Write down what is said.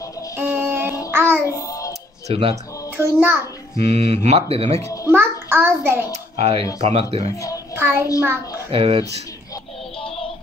Ağız. Tırnak. Tırnak. Mak ne demek? Mak ağız demek. Hayır, parmak demek. Parmak. Evet.